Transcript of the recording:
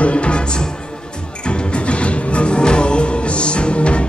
The voice.